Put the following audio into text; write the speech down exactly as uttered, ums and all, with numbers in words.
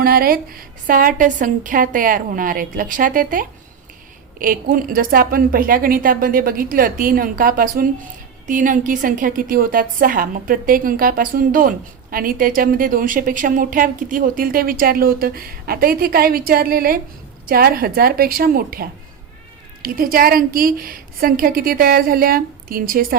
होणार आहेत? साठ संख्या तयार होणार आहेत. लक्षात येते? एकूण जसं आपण पहिल्या गणितामध्ये बघितलं, तीन अंकापासून तीन अंकी संख्या किती होतात? सहा. मग प्रत्येक अंकापासून दोन आणि त्याच्यामध्ये दोनशेपेक्षा मोठ्या किती होतील ते विचारलं होतं. आता इथे काय विचारलेलं आहे? चार हजारपेक्षा मोठ्या. इथे चार अंकी संख्या किती तयार झाल्या? तीनशे साठ.